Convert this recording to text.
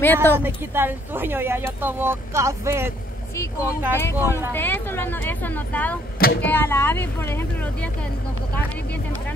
Nada me quita el sueño, ya yo tomo café. Sí, con usted eso he notado, que a la Abby, por ejemplo, los días que nos tocaba venir bien temprano.